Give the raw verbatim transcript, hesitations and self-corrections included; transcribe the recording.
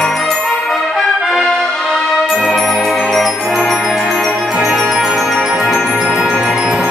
(no speech)